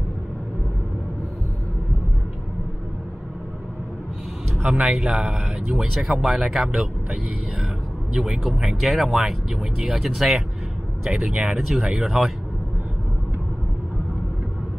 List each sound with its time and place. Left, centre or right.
4.7 s speech: centre
5.7 s speech: centre